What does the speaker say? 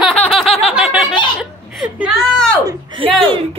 No! No!